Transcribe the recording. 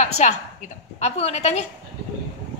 Syah. Gitu. Apa awak nak tanya?